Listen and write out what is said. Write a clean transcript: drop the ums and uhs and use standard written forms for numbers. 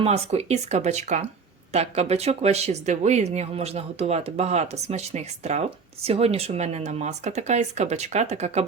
Маску із кабачка. Так, кабачок вас ще здивує, з нього можна готувати багато смачних страв. Сьогодні ж у мене намазка така із кабачка, така.